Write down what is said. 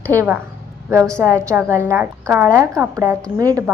ठेवा. व्यवसायाच्या गल्ल्यात काळ्या कापडात मीठ.